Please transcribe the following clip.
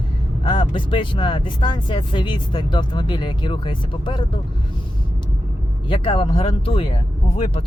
А безпечна дистанція — це відстань до автомобіля, який рухається попереду, яка вам гарантує у випадку.